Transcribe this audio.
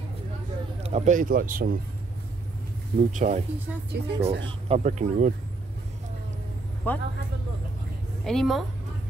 I bet he'd like some Muay Thai Do you think shorts. So? I reckon he would. What? Any more?